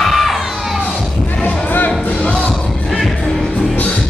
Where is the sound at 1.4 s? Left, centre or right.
Left.